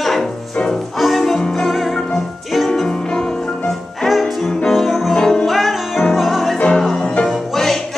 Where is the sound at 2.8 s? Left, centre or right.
Centre.